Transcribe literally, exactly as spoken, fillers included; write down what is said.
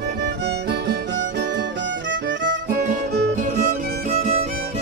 (no speech)